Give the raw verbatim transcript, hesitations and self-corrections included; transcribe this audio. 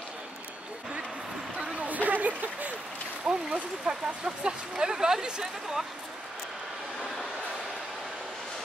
Direkt distribütörün oldu. Oğlum nasıl bir takas, çok saçma. Evet, ben de şey dedim.